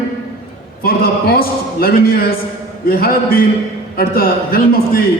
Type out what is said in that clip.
For the past 11 years, we have been at the helm of the